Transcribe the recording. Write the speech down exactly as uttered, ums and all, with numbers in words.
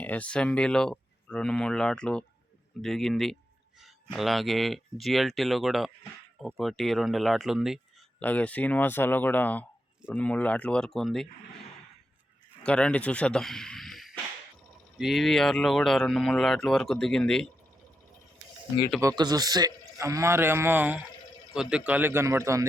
ఎస్ఎంబిలో రెండు మూడు లాట్లు దిగింది. అలాగే జిఎల్టీలో కూడా ఒకటి రెండు లాట్లు ఉంది. అలాగే శ్రీనివాసాలో కూడా రెండు మూడు లాట్ల వరకు ఉంది. కరెంట్ చూసేద్దాం. వివిఆర్లో కూడా రెండు మూడు లాట్ల వరకు దిగింది. ఇటు పక్క చూస్తే అమ్మారేమో కొద్ది ఖాళీ కనబడుతుంది.